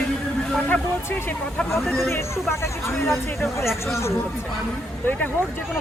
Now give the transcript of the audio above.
কথা বলছে, সে কথা বলতে যদি একটু বাঁকা কিছু হয়ে যাচ্ছে, এটার উপর অ্যাকশন শুরু হচ্ছে। তো এটা হোক যে কোনো।